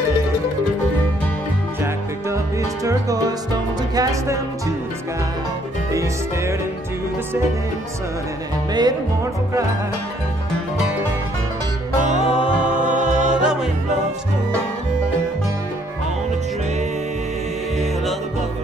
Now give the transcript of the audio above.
Jack picked up his turquoise stones and cast them to the sky. He stared into the setting sun and it made a mournful cry. Oh, the wind blows cold on the trail of the buffalo.